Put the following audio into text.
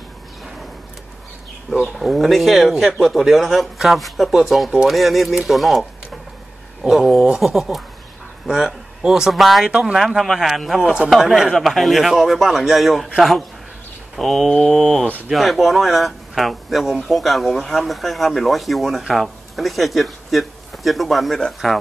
ดู โอ้ อันนี้แค่เปิดตั๋วเดียวนะครับ ครับ ถ้าเปิดสองตั๋วนี่ อันนี้นี่ตั๋วนอก โอ้โห นะฮะ โอ้ สบาย ต้มน้ำทำอาหาร ทำกับข้าวได้สบายเลยครับ ผมจะต่อไปบ้านหลังใหญ่อยู่ ครับ โอ้ สุดยอด แค่บ่อน้อยนะ ครับ เดี๋ยวผมโครงการผมทำ แค่ทำเป๋น 100 คิวนะ ครับ อันนี้แค่ 7 ลูกบาศก์เมตรอะ ครับ